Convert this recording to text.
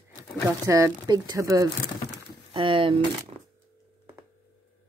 We got a big tub of